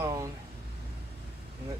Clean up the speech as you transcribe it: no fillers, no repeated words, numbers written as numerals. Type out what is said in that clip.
And let